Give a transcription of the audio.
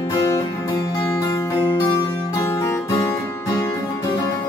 (no speech)